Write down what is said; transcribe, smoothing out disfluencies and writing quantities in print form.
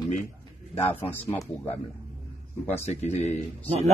Davansman pwogram lan. M panse ke se la.